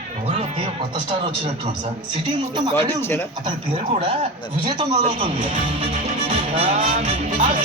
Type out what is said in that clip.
ఊర్లోకి ఒక కొత్త స్టార్ వచ్చినట్టున్నాడు సార్. సిటీ మొత్తం అక్కడే ఉంది. అతని పేరు కూడా విజయ్తో మొదలవుతుంది.